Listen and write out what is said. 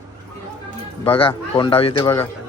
बघा कोण डाव येते बघा.